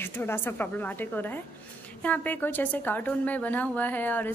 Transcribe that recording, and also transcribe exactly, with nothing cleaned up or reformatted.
थोड़ा सा प्रॉब्लमेटिक हो रहा है। यहाँ पे कुछ ऐसे कार्टून में बना हुआ है और।